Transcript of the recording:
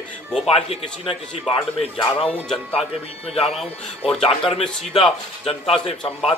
भोपाल के किसी न किसी वार्ड में जा रहा हूं, जनता के बीच में जा रहा हूं और जाकर मैं सीधा जनता से संवाद।